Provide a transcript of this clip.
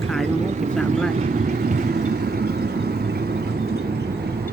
ขายตรงนู้น13 ไร่